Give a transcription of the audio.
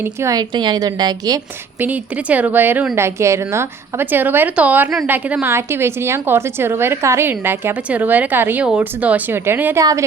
എനിക്കുമായിട്ട് ഞാനിതുണ്ടാക്കി. പിന്നെ ഇത്തിരി ചെറുപയറും ഉണ്ടാക്കിയായിരുന്നു. അപ്പോൾ ചെറുപയർ തോരൻ ഉണ്ടാക്കിയത് മാറ്റി വെച്ചിട്ട് ഞാൻ കുറച്ച് ചെറുപയർ കറി ഉണ്ടാക്കി. അപ്പോൾ ചെറുപയർ കറി ഓട്സ് ദോശയും ഇട്ടാണ് ഞാൻ രാവിലെ.